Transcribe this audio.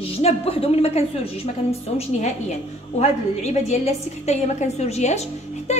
الجناب بوحدهم اللي ما كنسورجيش، ما كنمسهمش نهائيا. وهاد اللعيبة ديال لاستيك حتى هي ما كنسورجيهاش حتى.